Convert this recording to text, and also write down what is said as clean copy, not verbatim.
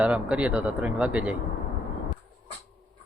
આરામ કરીએ તો 3 વાગે જાય.